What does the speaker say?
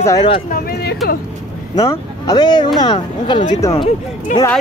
A ver, vas. No me dejo. ¿No? A ver, un jaloncito. Mira, ahí.